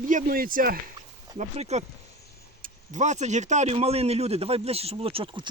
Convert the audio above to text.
Об'єднується, наприклад, 20 гектарів малини люди. Давай ближче, щоб було чітко.